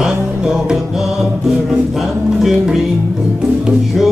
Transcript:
Mango, banana and tangerine.